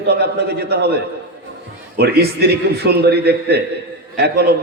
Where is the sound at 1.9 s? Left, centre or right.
Right.